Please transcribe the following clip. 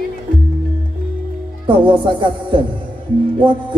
Kawula sakadang.